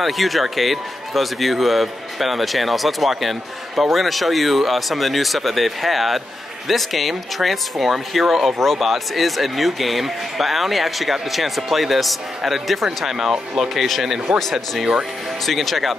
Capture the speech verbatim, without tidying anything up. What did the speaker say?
Not a huge arcade for those of you who have been on the channel, so let's walk in. But we're gonna show you uh, some of the new stuff that they've had. This game, Transform Hero of Robots, is a new game, but I only actually got the chance to play this at a different timeout location in Horseheads, New York, so you can check out